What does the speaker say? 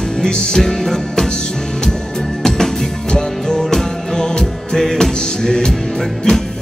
Mi sembra più assurdo di quando la notte è sempre più.